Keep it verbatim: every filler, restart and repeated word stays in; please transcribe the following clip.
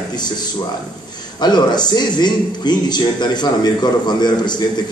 Sessuali. Allora, se venti, quindici venti anni fa, non mi ricordo quando era presidente.